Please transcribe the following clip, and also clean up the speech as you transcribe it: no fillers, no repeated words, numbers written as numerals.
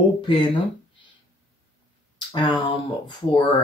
Open for.